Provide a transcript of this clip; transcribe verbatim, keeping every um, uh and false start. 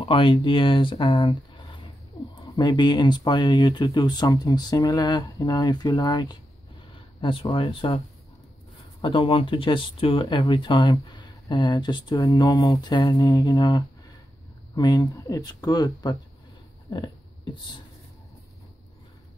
Ideas and maybe inspire you to do something similar, you know, if you like. That's why. So I don't want to just do every time, uh, just do a normal turning, you know. I mean, it's good, but uh, it's.